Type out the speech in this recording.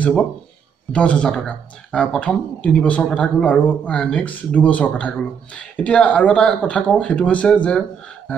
হ'ব 10,000 টকা। প্ৰথম 3 বছৰৰ কথা ক'লোঁ আৰু নেক্সট 2 বছৰৰ কথা ক'লোঁ। এতিয়া আৰু এটা কথা কওঁ, সেইটো হৈছে যে।